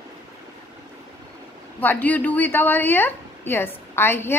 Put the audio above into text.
What do you do with our ear? Yes, I hear.